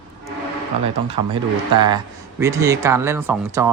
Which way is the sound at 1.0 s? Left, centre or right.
Centre.